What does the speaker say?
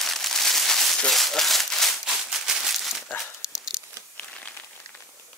So.